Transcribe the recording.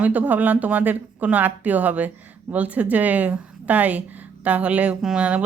আমি তো ভাবলাম তোমাদের কোনো আত্মীয় হবে। বলছে যে তাই, তাহলে।